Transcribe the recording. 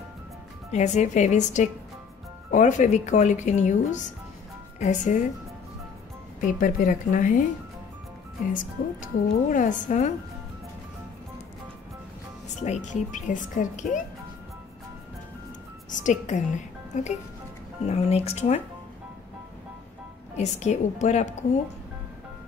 ऐसे फेविस्टिक और Fevicol you can use. ऐसे पेपर पे रखना है, इसको थोड़ा सा स्लाइटली प्रेस करके स्टिक करना है। Okay, now next one, इसके ऊपर आपको।